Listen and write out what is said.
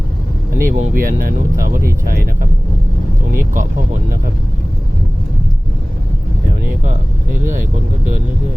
อันนี้วงเวียนอนุสาวรีย์ชัยนะครับ ตรงนี้เกาะพหลนะครับ แถวนี้ก็เรื่อยๆ คนก็เดินเรื่อยๆ